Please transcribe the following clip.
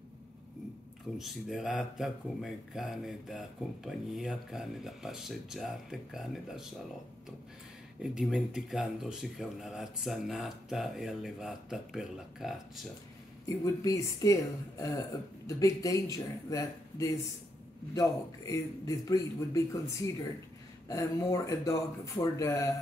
Considerata come cane da compagnia, cane da passeggiate, cane da salotto, e dimenticandosi che è una razza nata e allevata per la caccia. It would be still the big danger that this dog, this breed, would be considered more a dog for the